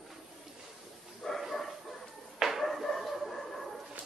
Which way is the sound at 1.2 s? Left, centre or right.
Centre.